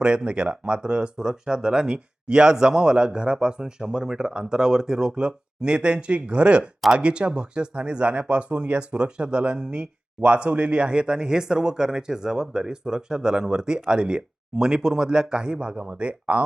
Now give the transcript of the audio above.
प्रयत्न केला. मात्र सुरक्षा दलांनी या जमावाला घरापासून 100 मीटर अंतरावरती रोखलं. नेत्यांची घरं आगीच्या भक्ष्यस्थानी जाण्यापासून या सुरक्षा दलांनी वाचवलेली आहेत आणि हे सर्व करण्याची जबाबदारी सुरक्षा दलांवरती आलेली आहे. मणिपूरमधल्या काही भागामध्ये आम